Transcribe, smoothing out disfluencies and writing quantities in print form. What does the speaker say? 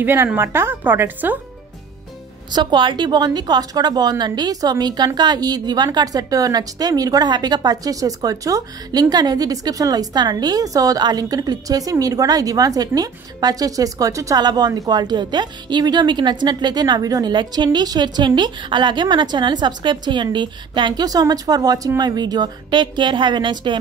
ఇవేనమాట products. So quality బాగుంది, cost కూడా బాగుందండి. సో మీకు కనుక ఈ దివాన్ కాట్ సెట్ నచ్చితే మీరు కూడా హ్యాపీగా పర్చేస్ చేసుకోవచ్చు. లింక్ అనేది డిస్క్రిప్షన్లో ఇస్తానండి. సో ఆ లింక్ని క్లిక్ చేసి మీరు కూడా ఈ దివాన్ సెట్ని పర్చేస్ చేసుకోవచ్చు. చాలా బాగుంది క్వాలిటీ అయితే. ఈ వీడియో మీకు నచ్చినట్లయితే నా వీడియోని లైక్ చేయండి, షేర్ చేయండి, అలాగే మన ఛానల్ని సబ్స్క్రైబ్ చేయండి. Thank you so much for watching my video. Take care, have a nice day.